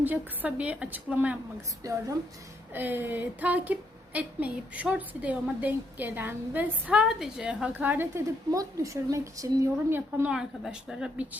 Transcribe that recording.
Önce kısa bir açıklama yapmak istiyorum. Takip etmeyip shorts videoma denk gelen ve sadece hakaret edip mod düşürmek için yorum yapan o arkadaşlara bir